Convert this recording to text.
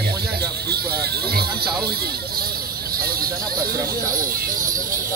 Pokoknya nggak berubah, kan jauh itu. Kalau di sana Badramu jauh.